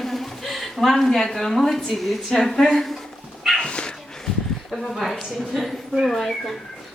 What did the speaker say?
Вам дякую, молодці, дівчата. До побачення. Бувайте.